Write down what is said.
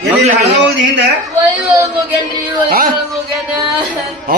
ಎಲ್ಲಿ ಹಣ ಹೋಗಿ ಹಿಂದೆ? ಒಳಗ್ ಹೋಗ್ಯಾನ್ರಿ, ಒಳಗ್ ಹೋಗ್ಯಾನ.